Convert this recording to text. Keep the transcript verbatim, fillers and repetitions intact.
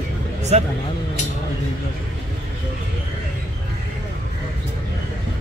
Sir. ನಾನು.